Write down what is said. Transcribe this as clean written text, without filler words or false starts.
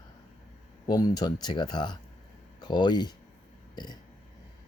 몸 전체가 다 거의.